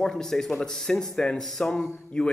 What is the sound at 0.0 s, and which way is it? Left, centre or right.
A man's voice, centre.